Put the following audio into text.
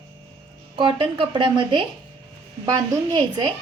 Cotton कपड्यामध्ये बांधून घ्यायचं आहे.